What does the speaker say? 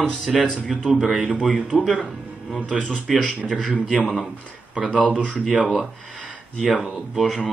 Он вселяется в ютубера, и любой ютубер, ну то есть успешный, одержим демоном, продал душу дьяволу, боже мой.